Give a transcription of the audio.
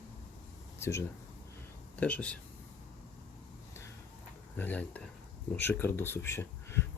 Ці вже теж ось. Гляньте. Ну, шикардос вообще.